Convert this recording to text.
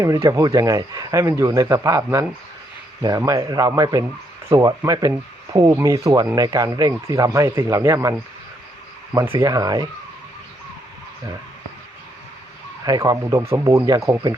ไม่รู้จะพูดยังไง ให้มันอยู่ในสภาพนั้น นะไม่เราไม่เป็นส่วนไม่เป็นผู้มีส่วนในการเร่งที่ทำให้สิ่งเหล่านี้ มันเสียหาย นะ ให้ความอุดมสมบูรณ์ยังคงเป็น